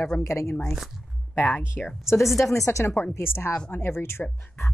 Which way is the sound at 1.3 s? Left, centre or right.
Left.